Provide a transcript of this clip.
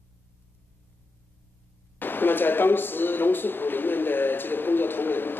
那么在当时农食股里面的这个工作同仁。